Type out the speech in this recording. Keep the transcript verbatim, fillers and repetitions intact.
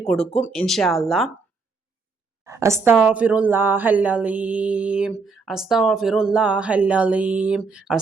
കൊടുക്കും ഇൻഷാ അല്ലാ. അസ്തഗ്ഫിറുല്ലാഹൽ അലീം, അസ്തഗ്ഫിറുല്ലാഹൽ അലീം.